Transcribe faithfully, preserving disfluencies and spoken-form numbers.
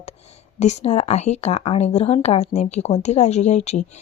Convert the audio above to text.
दिसणार आहे का आणि ग्रहण काळात नेमकी कोणती काळजी घ्यायची?